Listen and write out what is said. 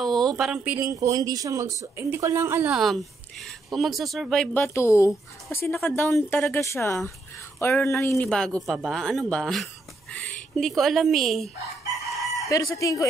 Oh, parang feeling ko hindi siya hindi ko lang alam kung magsasurvive ba to. Kasi naka-down talaga siya. Or naninibago pa ba? Ano ba? Hindi ko alam eh. Pero sa tingin ko,